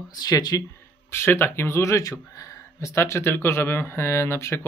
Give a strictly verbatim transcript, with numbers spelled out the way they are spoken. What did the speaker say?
z sieci przy takim zużyciu. Wystarczy tylko, żebym na przykład